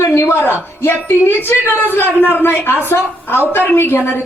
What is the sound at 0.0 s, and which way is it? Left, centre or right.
A woman's voice, left.